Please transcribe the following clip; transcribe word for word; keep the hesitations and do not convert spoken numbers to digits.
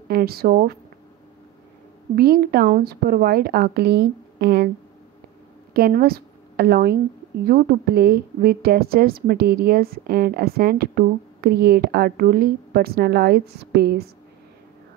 And soft beige tones provide a clean and canvas, allowing you to play with textures, materials, and accent to create a truly personalized space.